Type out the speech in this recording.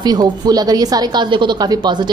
Hopeful. अगर ये सारे कार्ड्स देखो तो काफी पॉजिटिव।